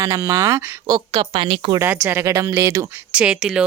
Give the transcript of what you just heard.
ఒక్క పని కూడా జరగడం లేదు. చేతిలో.